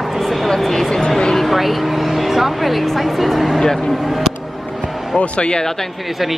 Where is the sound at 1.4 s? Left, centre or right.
Centre.